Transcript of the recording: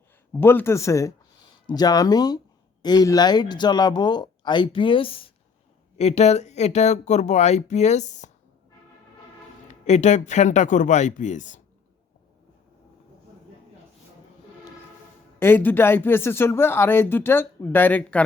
বলতেছে যে আমি এই লাইট জ্বালাবো আইপিএস, এটা এটা করব আইপিএস, এটা ফ্যানটা করব আইপিএস, এই দুটো আইপিএসে চলবে আর এই দুটা ডাইরেক্ট।